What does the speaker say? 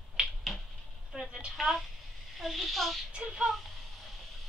But at the top, oh, it's gonna fall. It's gonna fall.